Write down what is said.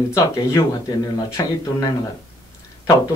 Txoj kev yug hais tias nws los tsheej ib tug neeg lawm. Thaum tus